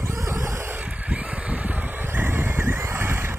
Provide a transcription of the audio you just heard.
(no speech)